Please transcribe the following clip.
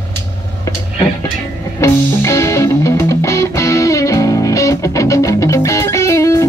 (no speech)